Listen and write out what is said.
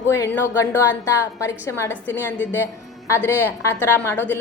ಹೆಣ್ಣೋ ಗಂಡೋ ಅಂತ ಪರೀಕ್ಷೆ ಮಾಡಿಸ್ತೀನಿ ಅಂದಿದ್ದೆ. ಆದರೆ ಆ ಥರ ಮಾಡೋದಿಲ್ಲ.